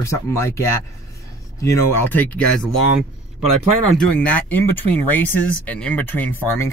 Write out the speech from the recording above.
Or something like that. You know, I'll take you guys along. But I plan on doing that in between races and in between farming.